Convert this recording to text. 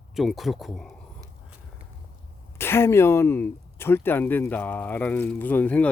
좀 그렇고, 캐면 절대 안 된다라는 우선 생각.